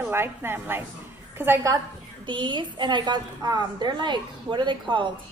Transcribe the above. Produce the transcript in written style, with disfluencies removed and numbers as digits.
I like them, like, because I got these and I got, they're like, what are they called?